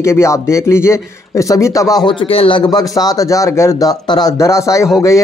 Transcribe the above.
के भी आप देख लीजिए, सभी तबाह हो चुके हैं। लगभग 7000 घर धराशायी हो गए।